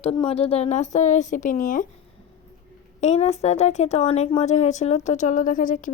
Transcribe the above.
নতুন মজাদার নাস্তার রেসিপি নিয়ে। এই নাস্তাটা খেতে অনেক মজা হয়েছিল। তো চলো দেখা যাক।